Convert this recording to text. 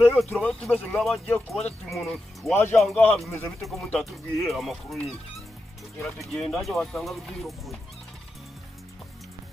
Rero turaba tumeze nk'abagiye kubaza ati umuntu waje aha ngaha bimeze bite ko mutatubwiye amakuru ye? Tugera tugenda hajya wasanga bigiye kure.